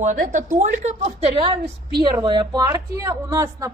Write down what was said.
Вот это только, повторяюсь, первая партия. У нас на